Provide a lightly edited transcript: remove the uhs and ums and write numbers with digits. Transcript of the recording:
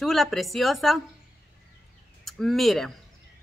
Chula, preciosa. Miren.